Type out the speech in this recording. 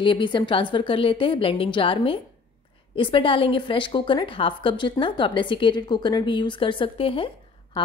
लिए अभी इसे हम ट्रांसफ़र कर लेते हैं ब्लेंडिंग जार में। इसमें डालेंगे fresh coconut half cup जितना, तो आप डेसिकेटेड कोकोनट भी यूज़ कर सकते हैं।